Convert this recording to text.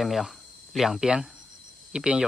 见没有？两边，一边有。